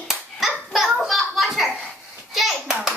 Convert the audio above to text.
Up, watch her. Jay.